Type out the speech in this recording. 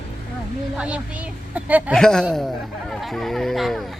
มีแล้ว FC โอเค.